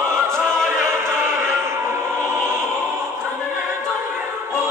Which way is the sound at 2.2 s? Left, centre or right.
Right.